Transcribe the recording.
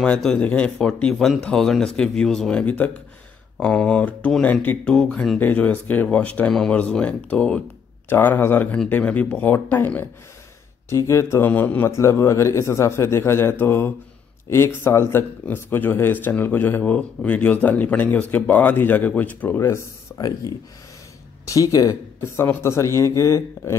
आए तो देखें 41,000 इसके व्यूज़ हुए हैं अभी तक और 292 घंटे जो इसके watch time hours हुए हैं। तो 4000 घंटे में भी बहुत टाइम है, ठीक है। तो मतलब अगर इस हिसाब से देखा जाए तो एक साल तक इसको जो है, इस चैनल को जो है वो वीडियोस डालनी पड़ेंगी, उसके बाद ही जाके कुछ प्रोग्रेस आएगी, ठीक है। किस्सा मुख्तसर ये कि।